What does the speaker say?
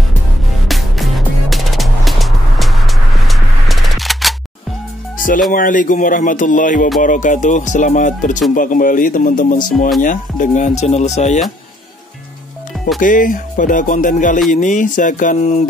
Assalamualaikum warahmatullahi wabarakatuh. Selamat berjumpa kembali teman-teman semuanya dengan channel saya. Oke, pada konten kali ini saya akan